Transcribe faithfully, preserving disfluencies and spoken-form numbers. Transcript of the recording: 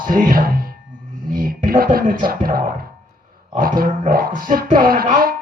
శ్రీహరి నీ పినతండ్రి చంపినవాడు. అతను నాకు శత్రువనగా.